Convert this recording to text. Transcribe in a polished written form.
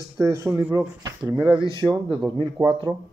Este es un libro, primera edición de 2004.